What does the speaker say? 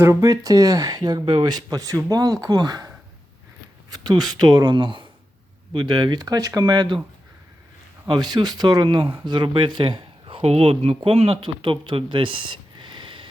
Зробити якби ось по цю балку в ту сторону буде відкачка меду, а в цю сторону зробити холодну комнату, тобто десь.